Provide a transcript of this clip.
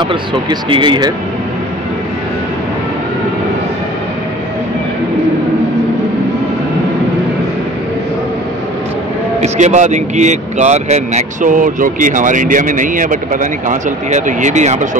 पर शोकेस की गई है। इसके बाद इनकी एक कार है नेक्सो, जो कि हमारे इंडिया में नहीं है बट पता नहीं कहाँ चलती है, तो ये भी यहाँ पर।